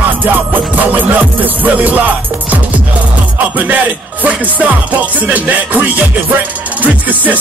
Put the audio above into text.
Find out what growing up is really like. Up and at it, Frankenstein, bolts in the net, creating wreck. Dreams consist.